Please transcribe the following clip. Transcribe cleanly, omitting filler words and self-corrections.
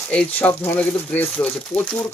এই সব ধরনের কিন্তু ড্রেস রয়েছে প্রচুর।